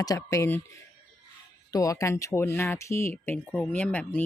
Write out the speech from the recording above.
จะเป็น ตัวกันชนนะที่เป็นโครเมียมแบบนี้